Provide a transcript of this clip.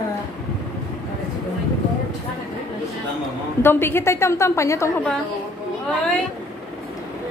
Dompi khe tai tam tam paina tongkha ba. Oi.